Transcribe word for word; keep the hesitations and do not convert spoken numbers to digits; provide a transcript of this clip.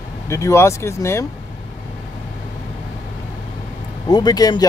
Did you ask his name? Who became